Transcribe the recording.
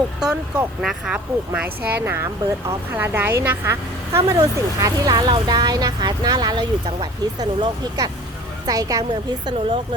ลูกต้นกกนะคะ ปลูกไม้แช่น้ำ Bird of Paradise นะคะ เข้ามาดูสินค้าที่ร้านเราได้นะคะ หน้าร้านเราอยู่จังหวัดพิษณุโลกพิกัด ใจกลางเมืองพิษณุโลกเลย